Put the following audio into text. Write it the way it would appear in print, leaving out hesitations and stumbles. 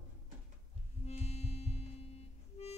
(no speech)